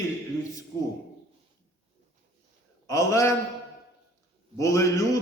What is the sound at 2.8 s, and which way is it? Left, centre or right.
Speech, centre.